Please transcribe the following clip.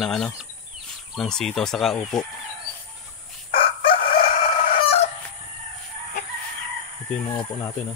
Ng ano, ng sitaw saka upo. Ito yung mga upo natin, no?